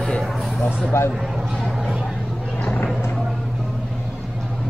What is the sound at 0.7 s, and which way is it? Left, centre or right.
Speech, centre.